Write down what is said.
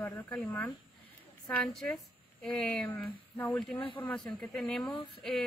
Eduardo Calimán Sánchez. La última información que tenemos,